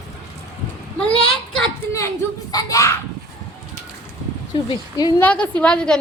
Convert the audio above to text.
మళ్ళీ ఏం కత్తి నేను చూపిస్తాను. చూపి. ఇందాక శివాజీ.